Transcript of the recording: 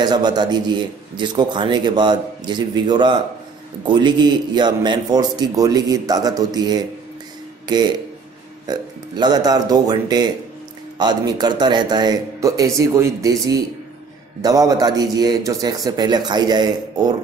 ऐसा बता दीजिए जिसको खाने के बाद, जैसे विगोरा गोली की या मैनफोर्स की गोली की ताकत होती है कि लगातार 2 घंटे आदमी करता रहता है, तो ऐसी कोई देसी दवा बता दीजिए जो सेक्स से पहले खाई जाए और।